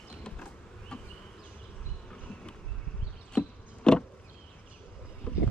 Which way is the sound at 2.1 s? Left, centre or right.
Left.